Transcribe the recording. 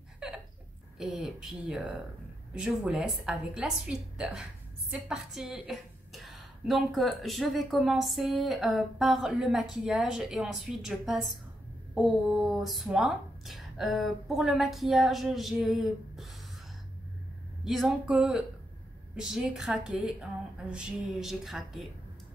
Et puis, je vous laisse avec la suite. C'est parti. Donc, je vais commencer par le maquillage et ensuite je passe aux soins. Pour le maquillage, disons que j'ai craqué, hein, j'ai craqué.